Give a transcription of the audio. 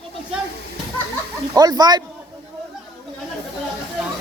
All five.